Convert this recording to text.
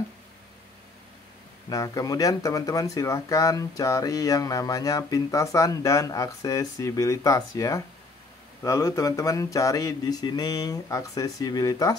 Nah, kemudian teman-teman silahkan cari yang namanya pintasan dan aksesibilitas ya. Lalu teman-teman cari di sini aksesibilitas.